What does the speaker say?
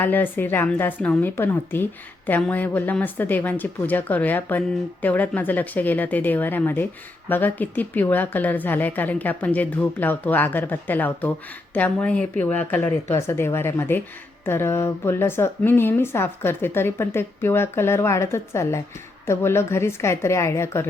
काल श्री रामदास नवमी पण होती, त्यामुळे बोललं मस्त देवांची पूजा करूया. पण तेवढ्यात माझं लक्ष गेलं ते देवाऱ्यामध्ये. बघा किती पिवळा कलर झाला आहे, कारण की आपण जे धूप लावतो, अगरबत्त्या लावतो, त्यामुळे हे पिवळा कलर येतो असं देवाऱ्यामध्ये. तर बोललं असं मी नेहमी साफ करते, तरी पण ते पिवळा कलर वाढतच चालला आहे. तर बोललं घरीच काहीतरी आयडिया करूया.